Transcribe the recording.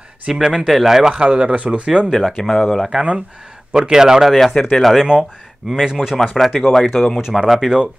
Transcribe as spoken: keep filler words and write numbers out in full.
Simplemente la he bajado de resolución de la que me ha dado la Canon, porque a la hora de hacerte la demo me es mucho más práctico, va a ir todo mucho más rápido.